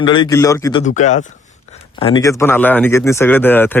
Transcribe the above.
मंडळी, किल्ल्यावर किती धुका आहे आज. अनिकेत पण आलाय. अनिकेतनी सगळे.